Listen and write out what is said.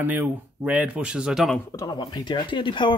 New red bushes. I don't know what make they are. They power.